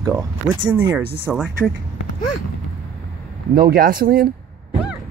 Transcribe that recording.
Go. What's in here? Is this electric? No gasoline?